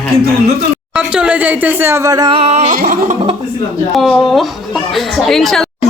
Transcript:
কিন্তু নতুন সব চলে যাইতেছে আবার। ও ইনশাল্লাহ।